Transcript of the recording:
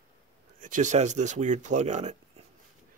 It just has this weird plug on it.